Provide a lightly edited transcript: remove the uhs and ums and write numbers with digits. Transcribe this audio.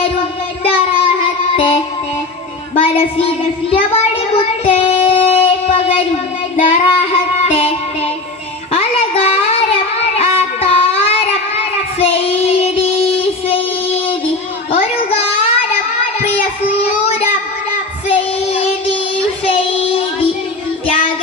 പകരുന്ന റാഹത്തെ, മനസ്സിന്റെ മണിമുത്തേ പകരുന്ന റാഹത്തെ, അലങ്കാരം ആ താരം സെയ്തി സെയ്തി, ഒരു ഗാനം പ്രിയ സൂരം സെയ്തി സെയ്തി. ത്യാഗ.